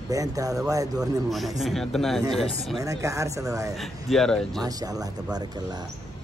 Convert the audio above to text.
Beentaada waaye, duhurnimo wanaagsan. Haddana Yes, ma inaan kaa aarsada waaye. Diyaar waaye. Maasha Allah, tabaaraka Allah.